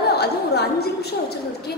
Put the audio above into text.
அதுவும் ஒரு 5 நிமிஷம் வச்சுருந்ததுக்கே.